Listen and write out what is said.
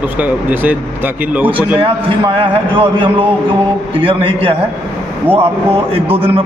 उसका जैसे ताकि लोगों को नया थीम आया है जो अभी हम लोगों को वो क्लियर नहीं किया है, वो आपको 1-2 दिन में।